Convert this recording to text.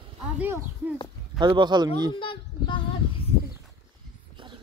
Adı yok. Hadi bakalım yiyin. Ondan.